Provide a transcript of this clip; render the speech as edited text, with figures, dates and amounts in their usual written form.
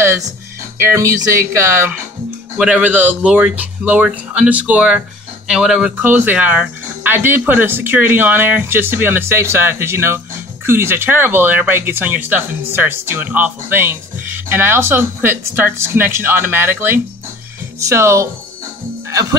Says AirMusic, whatever the lower underscore and whatever codes they are. I did put a security on there just to be on the safe side because, you know, cooties are terrible and everybody gets on your stuff and starts doing awful things. And I also put start this connection automatically. So I put